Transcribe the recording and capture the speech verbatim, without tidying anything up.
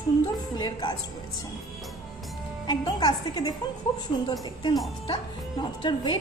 সুন্দর ফুলের কাজ রয়েছে। একদম কাছ থেকে দেখুন, খুব সুন্দর দেখতে নথটা। নথটার ওয়েট।